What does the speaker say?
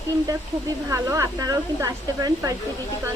ক্রিমটা খুবই ভালো, আপনারাও কিন্তু আসতে পারেন ফার্জি বিউটি।